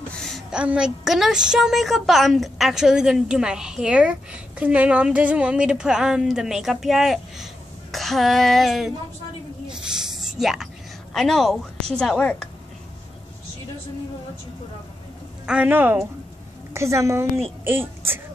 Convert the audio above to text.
I'm like gonna show makeup, but I'm actually gonna do my hair because my mom doesn't want me to put on the makeup yet. Cause mom's not even here. Yeah, I know she's at work. She doesn't even let you put on the makeup. I know, cause I'm only 8.